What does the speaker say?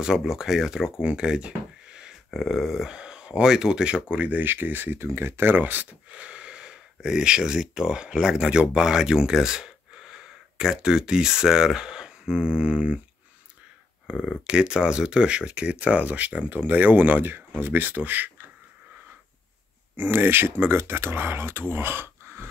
Az ablak helyett rakunk egy ajtót, és akkor ide is készítünk egy teraszt. És ez itt a legnagyobb ágyunk, ez 2 10-szer 205-ös vagy 200-as, nem tudom, de jó nagy, az biztos. És itt mögötte található a